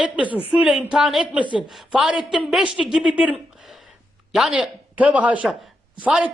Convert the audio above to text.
Etmesin, suyla imtihan etmesin. Fahrettin Beşli gibi bir, yani tövbe haşa, Fahrettin